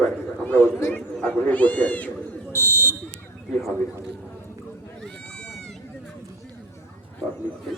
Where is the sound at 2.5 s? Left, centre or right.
Left.